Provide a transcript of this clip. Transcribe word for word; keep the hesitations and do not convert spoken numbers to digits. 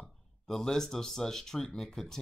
The list of such treatment continues.